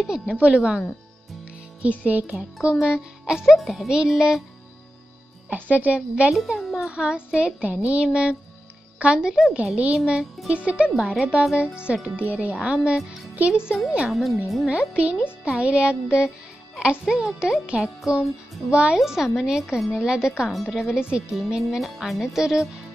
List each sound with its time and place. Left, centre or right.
0.0 s a child's voice: centre
1.8 s music: right
2.8 s a child's voice: centre
5.5 s music: right
6.3 s a child's voice: centre
9.5 s music: centre
9.9 s a child's voice: centre
14.7 s a child's voice: centre